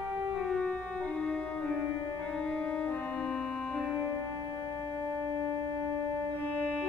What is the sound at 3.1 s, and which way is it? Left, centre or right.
Organ, centre.